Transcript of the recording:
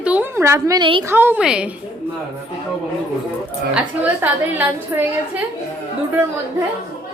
তুম রাত মে নেই খাও মে। আজকে বোধহয় তাড়াতাড়ি লাঞ্চ হয়ে গেছে 2টোর মধ্যে।